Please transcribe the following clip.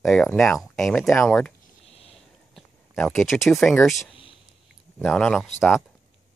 There you go. Now, aim it downward. Now, get your two fingers. No, no, no. Stop.